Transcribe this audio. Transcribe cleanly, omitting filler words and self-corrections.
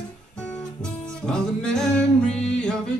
While the memory of it.